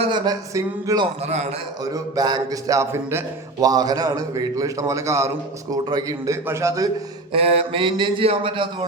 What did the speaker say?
തന്നെ സിംഗിൾ ഓണറാണ്. ഒരു ബാങ്ക് സ്റ്റാഫിന്റെ വാഹനമാണ്. വീട്ടിൽ ഇഷ്ടംപോലെ കാറും സ്കൂട്ടറൊക്കെ ഉണ്ട്. പക്ഷെ അത് മെയിൻറ്റെയിൻ ചെയ്യാൻ പറ്റാത്തതുകൊണ്ട്.